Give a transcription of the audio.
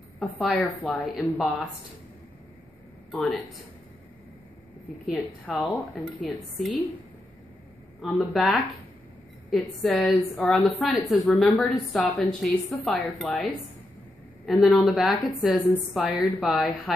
A firefly embossed on it. If you can't tell and can't see. On the back, it says, or on the front it says, remember to stop and chase the fireflies. And then on the back it says, inspired by